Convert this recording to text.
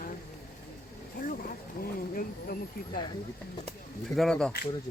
절로 가. 여기 너무 길가요. 대단하다.